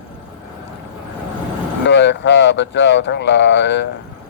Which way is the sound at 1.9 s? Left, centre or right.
Left.